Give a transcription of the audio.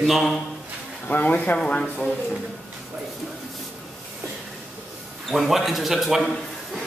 No. When we have one solution. When what intercepts what?